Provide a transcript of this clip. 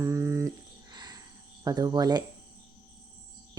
അതുപോലെ.